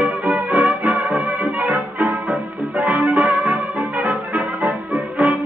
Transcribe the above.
(no speech)